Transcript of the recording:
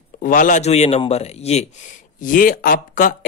वाला जो ये नंबर है, ये आपका।